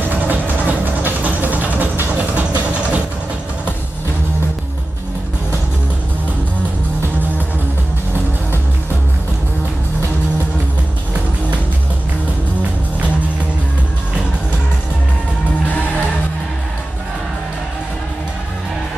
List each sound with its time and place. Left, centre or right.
0.0 s music: right
2.1 s vehicle: right